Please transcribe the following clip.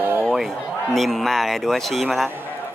นิ่มมากเลยดูว่าชี้มาละ